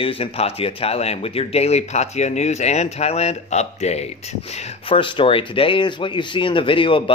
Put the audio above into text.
News in Pattaya, Thailand, with your daily Pattaya news and Thailand update. First story today is what you see in the video above.